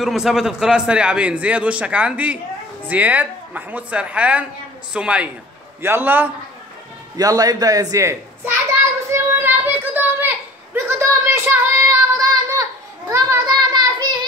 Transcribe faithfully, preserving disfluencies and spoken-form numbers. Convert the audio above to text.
مسابقة القراءة السريعة بين زياد وشك عندي، زياد، محمود سرحان، سمية. يلا يلا ابدأ يا زياد. سعد المسلمون بقدوم بقدوم شهر رمضان. رمضان فيه.